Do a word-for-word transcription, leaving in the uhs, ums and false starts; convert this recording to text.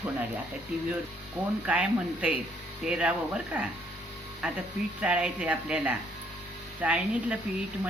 होणार आहे. आता टी व्हीवर कोण काय म्हणतंय ते राहावं बरं का. आता पीठ चाळायचं आहे आपल्याला. चाळणीतलं पीठ.